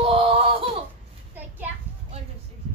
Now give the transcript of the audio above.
Oh! Ta carte.